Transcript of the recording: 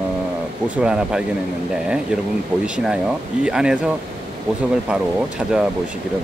보석을 하나 발견했는데 여러분 보이시나요? 이 안에서 보석을 바로 찾아보시기를.